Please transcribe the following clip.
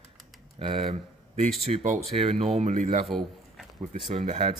These two bolts here are normally level with the cylinder head.